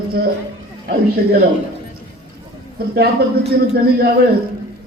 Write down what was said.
आयुष्य गेलं होतं. तर त्या पद्धतीनं त्यांनी ज्यावेळेस.